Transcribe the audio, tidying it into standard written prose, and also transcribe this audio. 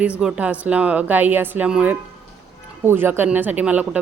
गोठा गाई असल्यामुळे पूजा करण्यासाठी मला कुठं.